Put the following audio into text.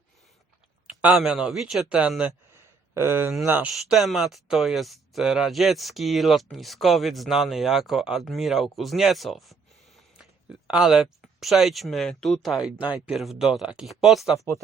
A mianowicie ten nasz temat to jest radziecki lotniskowiec znany jako Admirał Kuzniecow. Ale przejdźmy tutaj najpierw do takich podstaw, potem.